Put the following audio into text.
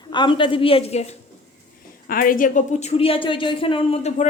আমটা দিবি আজকে। আর এই যে গপু ছুরি আছে ওই যে ওইখানে, ওর মধ্যে ভরে।